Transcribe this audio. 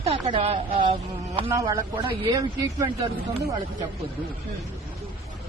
అక్కడ ఉన్న వాళ్ళకి కూడా ఏమి ట్రీట్మెంట్ జరుగుతుందో వాళ్ళకి చెప్పొద్దు.